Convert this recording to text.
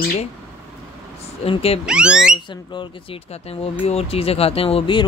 उनके जो सनफ्लावर के सीड्स खाते हैं वो भी और चीज़ें खाते हैं, वो भी।